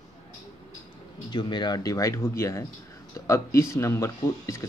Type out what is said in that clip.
जो मेरा डिवाइड हो गया है। तो अब इस नंबर को इसके